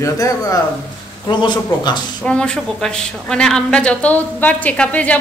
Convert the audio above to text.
ক্রমশ প্রকাশ্য। ক্রমশ প্রকাশ্য, মানে আমরা যতবার চেক আপে যাব।